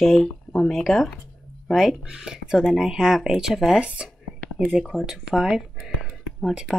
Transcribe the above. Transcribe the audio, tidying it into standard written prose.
J omega, right? So then I have H of S is equal to 5 multiplied